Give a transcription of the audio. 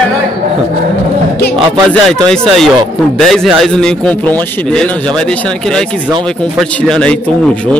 Rapaziada, então é isso aí, ó. Com 10 reais o Ninho comprou uma chilena. Já vai deixando aquele likezão, vai compartilhando aí, tamo junto.